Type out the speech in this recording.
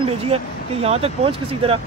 भेजी है कि यहाँ तक पहुँच किसी तरह।